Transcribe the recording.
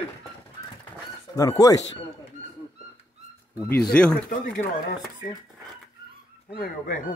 Dando coice? O bezerro. É tanta ignorância assim. Vamos aí, meu bem.